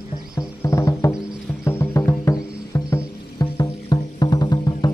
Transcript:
(no speech)